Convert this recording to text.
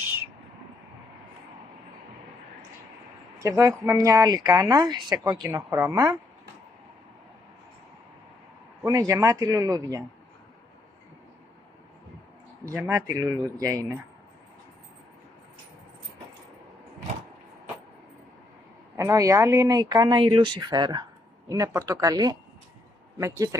Και εδώ έχουμε μια άλλη κάνα σε κόκκινο χρώμα, που είναι γεμάτη λουλούδια. Γεμάτη λουλούδια είναι. Ενώ η άλλη είναι η κάνα η Λούσιφερ. Είναι πορτοκαλί με κίτρινο.